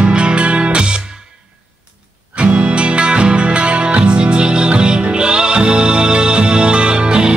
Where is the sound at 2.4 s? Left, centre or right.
Right.